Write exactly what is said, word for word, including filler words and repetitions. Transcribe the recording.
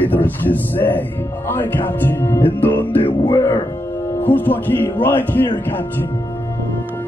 You say? Aye, Captain. ¿En dónde? Where? Justo aquí, right here, Captain.